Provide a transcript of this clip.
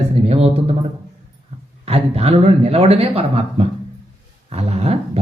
దర్శనం ఏమవుతుంది మనకు? అది దానిలో నిలవడమే పరమాత్మ. అలా.